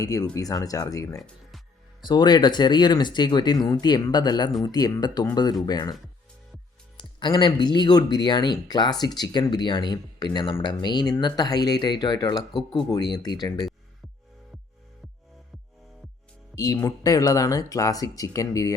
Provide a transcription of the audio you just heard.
റുപ്പീസാണ് ചാർജ് ചെയ്യുന്നത്. സോറി കേട്ടോ, ചെറിയൊരു മിസ്റ്റേക്ക് പറ്റി. 180 അല്ല, 189 രൂപയാണ്. അങ്ങനെ ബില്ലി ഗോട്ട് ബിരിയാണിയും ക്ലാസിക് ചിക്കൻ ബിരിയാണിയും പിന്നെ നമ്മുടെ മെയിൻ ഇന്നത്തെ ഹൈലൈറ്റ് ആയിട്ടുള്ള കൊക്കു കോഴിയും എത്തിയിട്ടുണ്ട്. ഈ മുട്ടയുള്ളതാണ് ക്ലാസിക് ചിക്കൻ ബിരിയാണി.